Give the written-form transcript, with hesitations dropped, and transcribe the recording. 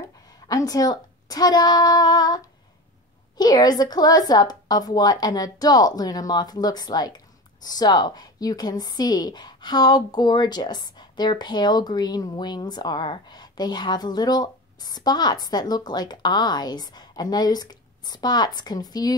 Until, ta-da! Here's a close-up of what an adult Luna moth looks like. So you can see how gorgeous their pale green wings are. They have little spots that look like eyes, and those spots confuse